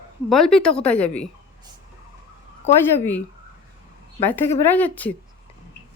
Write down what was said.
বলবি তো কোথায় যাবি? কয় যাবি? বাড়ি থেকে বেড়াই যাচ্ছিস?